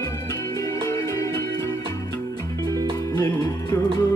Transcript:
님도.